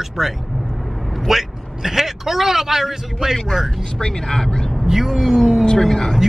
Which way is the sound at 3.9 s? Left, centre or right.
Left.